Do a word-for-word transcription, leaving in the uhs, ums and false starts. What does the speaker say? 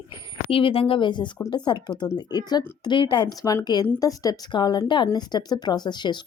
ఈ విధంగా వేసేసుకుంటే సరిపోతుంది. ఇట్లా త్రీ టైమ్స్ మనకి ఎంత స్టెప్స్ కావాలంటే అన్ని స్టెప్స్ ప్రాసెస్ చేసుకో.